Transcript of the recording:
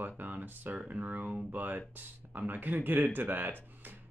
Click on a certain room, but I'm not gonna get into that.